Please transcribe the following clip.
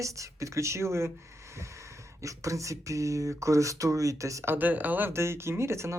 Підключили і, в принципі, користуєтесь. Але в деякій мірі це нам.